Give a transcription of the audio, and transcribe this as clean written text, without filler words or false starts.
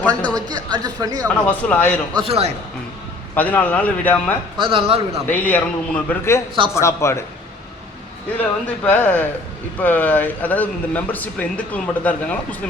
ஃபண்டை வச்சு அட்ஜஸ்ட் பண்ணி. ஆனால் வசூல் ஆயிரும். வசூல் ஆயிரும். 14 நாள் விடாமல். 14 நாள் விடாம. டெய்லி 200-300 பேருக்கு சாப்பாடு. சாப்பாடு. இதில் வந்து இப்போ அதாவது இந்த மெம்பர்ஷிப்பில் இந்துக்கள் மட்டும் தான் இருக்காங்களா, முஸ்லீம்?